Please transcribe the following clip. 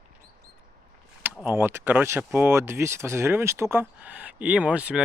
От, коротше, по 220 гривень штука. І можете собі.